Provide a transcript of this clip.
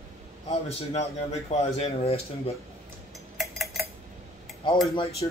Obviously not going to be quite as interesting, but I always make sure